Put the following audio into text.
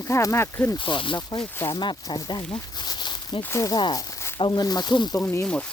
ค่ามากขึ้นก่อนเราค่อยสามารถขายได้นะ ไม่ใช่ว่าเอาเงินมาทุ่มตรงนี้หมด